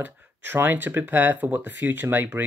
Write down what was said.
trying to prepare for what the future may bring.